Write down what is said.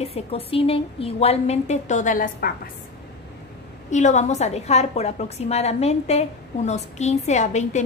Que se cocinen igualmente todas las papas. Y lo vamos a dejar por aproximadamente unos 15 a 20